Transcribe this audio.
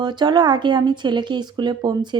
চলো আগে আমি ছেলেকে স্কুলে পৌঁছে।